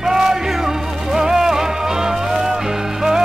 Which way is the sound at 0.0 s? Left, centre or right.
Centre.